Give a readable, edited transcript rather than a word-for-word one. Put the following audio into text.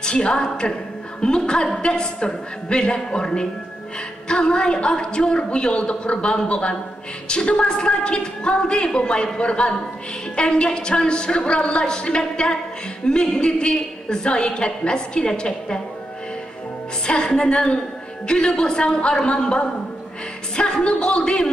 Teatr muqaddasdir, bo'lak o'rni. Talay aktyor bu yo'lda qurbon bo'lgan. Chidamaslar ketib qoldi bo'lmay qo'rg'on. Emgakchan shirg'uronlar ishlamoqda, mehnati zoyi ketmas kelajakda. Sahnaning guli bo'lsang armon bormi? Sahna bo'ldi.